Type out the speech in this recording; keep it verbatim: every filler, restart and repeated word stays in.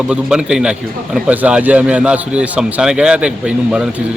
બધું બંધ કરી નાખ્યું અને પછી આજે અમે અનાસુરી શમશાને ગયા હતા, એક ભાઈનું મરણ થયું.